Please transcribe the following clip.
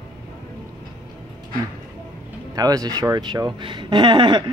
That was a short show.